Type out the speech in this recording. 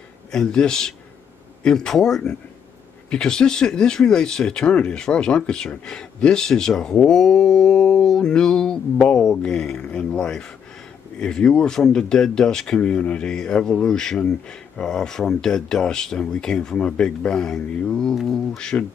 and this important, because this relates to eternity as far as I'm concerned. This is a whole new ball game in life. If you were from the dead dust community, evolution from dead dust, and we came from a big bang, you should